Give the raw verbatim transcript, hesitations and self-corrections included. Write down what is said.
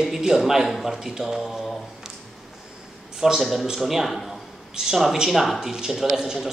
Il P D ormai è un partito forse berlusconiano, si sono avvicinati il centrodestra e il centro.